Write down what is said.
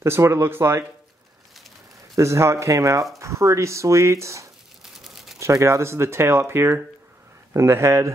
This is what it looks like. This is how it came out. Pretty sweet. Check it out. This is the tail up here and the head.